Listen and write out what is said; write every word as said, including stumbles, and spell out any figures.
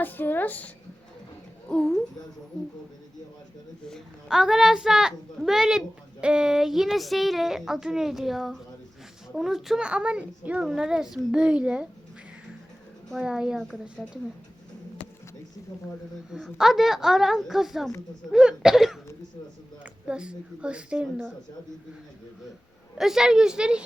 Başlıyoruz. U. Arkadaşlar böyle e, yine şeyle adı ne diyor? Unuttum ama yorumlara yazın böyle. Bayağı iyi arkadaşlar, değil mi? Adı Aran Kasam. Biraz hastayım da. Özel güçleri.